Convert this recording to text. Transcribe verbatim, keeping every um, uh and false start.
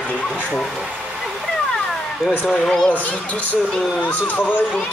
Des chevaux. Et ouais, c'est vrai, bon, voilà, tout ce, ce travail donc,